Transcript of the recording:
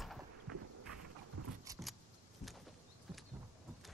(no speech)